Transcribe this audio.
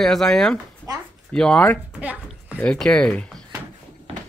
As I am? Yeah. You are? Yeah. Okay.